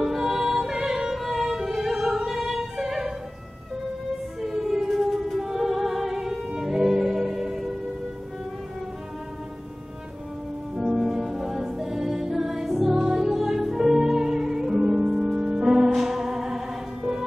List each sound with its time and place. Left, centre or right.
0.0 s music: centre
4.4 s music: centre
10.8 s music: centre